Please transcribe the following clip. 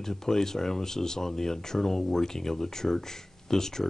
To place our emphasis on the internal working of the church, this church.